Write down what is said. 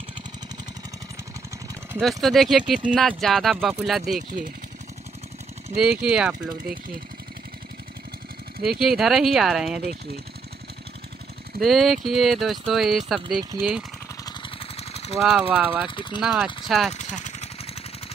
दोस्तों देखिए कितना ज़्यादा बकुला, देखिए देखिए आप लोग, देखिए देखिए इधर ही आ रहे हैं। देखिए देखिए दोस्तों ये सब देखिए, वाह वाह वाह कितना अच्छा अच्छा।